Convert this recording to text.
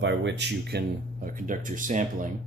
by which you can conduct your sampling.